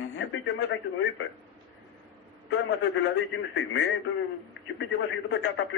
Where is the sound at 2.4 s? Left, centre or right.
Left.